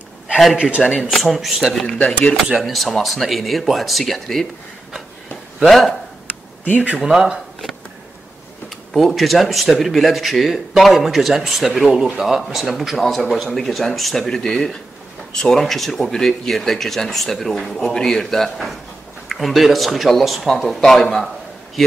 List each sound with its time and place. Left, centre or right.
0.6 s speech: right
1.1 s speech: centre
2.0 s speech: centre
2.6 s speech: centre
5.7 s speech: centre
7.0 s speech: centre
8.6 s speech: centre